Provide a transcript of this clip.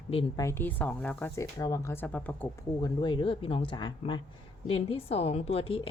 เด่นไปที่2แล้วก็7ระวังเขาจะมาประกบคู่กันด้วยเด้อพี่น้องจ๋ามาเด่นที่2ตัวที่